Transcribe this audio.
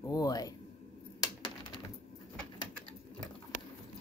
Boy.